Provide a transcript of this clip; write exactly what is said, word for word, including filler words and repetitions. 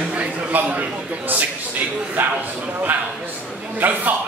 Hundred sixty thousand pounds. Go five.